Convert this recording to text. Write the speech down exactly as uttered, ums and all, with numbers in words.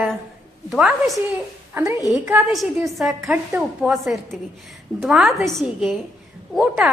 ದ್ವಾದಶಿ ಅಂದರೆ ಏಕಾದಶಿ ದಿವಸ ಖಡ್ಡ ಉಪವಾಸ ಇರ್ತೀವಿ. ದ್ವಾದಶಿಗೆ ಊಟ.